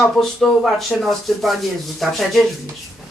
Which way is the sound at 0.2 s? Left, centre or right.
Centre.